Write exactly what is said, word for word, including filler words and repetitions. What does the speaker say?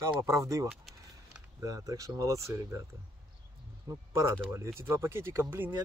Кава правдива. Да, так что молодцы ребята. Ну, порадовали. Эти два пакетика, блин, я.